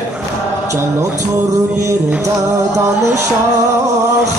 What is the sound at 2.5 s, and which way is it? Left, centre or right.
Music, right.